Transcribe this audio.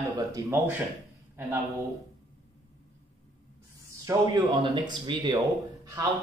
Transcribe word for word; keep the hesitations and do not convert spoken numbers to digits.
Of a demotion. And I will show you on the next video how.